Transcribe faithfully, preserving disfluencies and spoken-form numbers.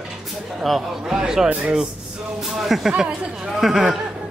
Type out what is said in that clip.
Oh, sorry, Lou. So much. Oh, it's okay.